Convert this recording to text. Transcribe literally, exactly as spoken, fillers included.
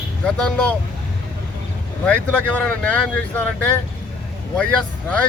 గతంలో రైతులకు ఎవరైనా న్యాయం చేసినారంటే వైఎస్ రాజ.